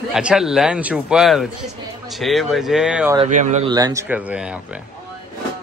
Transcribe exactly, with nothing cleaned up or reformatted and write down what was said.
अच्छा लंच ऊपर छः बजे और अभी हम लोग लंच कर रहे हैं यहाँ पे।